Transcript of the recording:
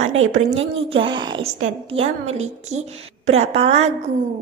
Pandai bernyanyi guys, dan dia memiliki berapa lagu.